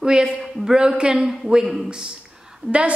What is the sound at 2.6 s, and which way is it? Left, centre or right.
Speech, right.